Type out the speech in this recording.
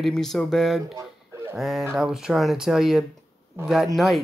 Me so bad. And I was trying to tell you that night.